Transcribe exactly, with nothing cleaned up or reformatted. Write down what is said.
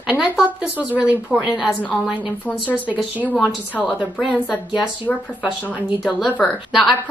And I thought this was really important as an online influencer because you want to tell other brands that yes, you are professional and you deliver. Now, I